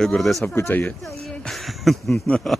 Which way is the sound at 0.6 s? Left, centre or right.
Left.